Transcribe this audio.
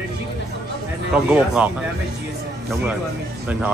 Không có bột ngọt. Đúng rồi. Mình hỏi.